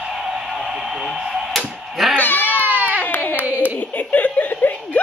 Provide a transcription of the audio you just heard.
Yay!